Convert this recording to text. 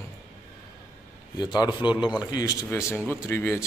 ఇది థర్డ్ ఫ్లోర్లో మనకి east facing 3 BHK.